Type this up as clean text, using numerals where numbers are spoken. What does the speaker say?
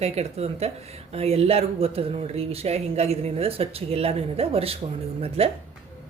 ಕೆಡ್ತದಂತ ಎಲ್ಲರಿಗೂ ಗೊತ್ತದ ನೋಡ್ರಿ ಈ ವಿಷಯ. ಹಿಂಗಾಗಿ ಇದನ್ನ ಏನದ ಸ್ವಚ್ಛಗೆಲ್ಲಾನು ಏನದ ಒರೆಸ್ಕೊಂಡು ಮೊದ್ಲು.